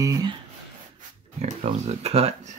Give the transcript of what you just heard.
Here comes the cut.